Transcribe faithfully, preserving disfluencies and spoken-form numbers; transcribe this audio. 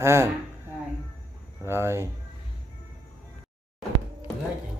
Ha. Rồi. Rồi.